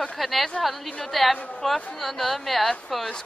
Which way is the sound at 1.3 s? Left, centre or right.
Left.